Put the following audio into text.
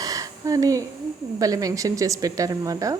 అని భలే మెన్షన్ చేసి పెట్టారనమాట.